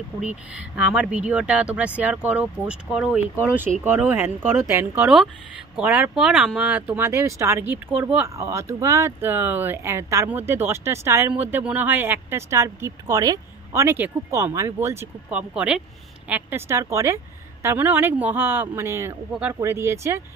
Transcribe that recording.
20 আমার ভিডিওটা তোমরা শেয়ার করো, পোস্ট করো, এই করো সেই করো, হ্যান করো ত্যান করো, করার পর তোমাদের স্টার গিফট করব, অথবা তার মধ্যে 10টা স্টারের মধ্যে মনে হয় একটা স্টার গিফট করে অনেকে, খুব কম, আমি বলছি খুব কম করে, একটা স্টার করে, তার মানে অনেক মহা মানে উপকার করে দিয়েছে।